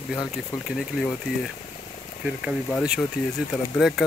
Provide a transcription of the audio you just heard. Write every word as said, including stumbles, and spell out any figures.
भी हल्की फुल्की निकली होती है, फिर कभी बारिश होती है, इसी तरह ब्रेक कर।